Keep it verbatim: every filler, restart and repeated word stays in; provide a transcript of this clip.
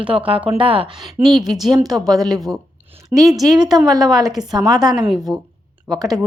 కాకుండా నీ విజయంతో బదులివ్వు. నీ జీవితం వల్ల వాళ్ళకి సమాధానం ఇవ్వు. ఒకటి.